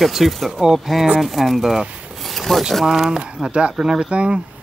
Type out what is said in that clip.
Up two for the oil pan and the clutch line adapter and everything.